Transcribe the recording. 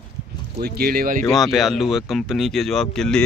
कोई केले वाली वहाँ पे आलू है कंपनी के जो आपके लिए।